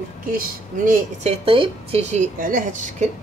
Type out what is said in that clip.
الكيش ملي تيطيب تيجي على هذا الشكل.